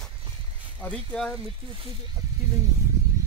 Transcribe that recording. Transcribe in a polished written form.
अभी क्या है, मिट्टी उतनी अच्छी नहीं है।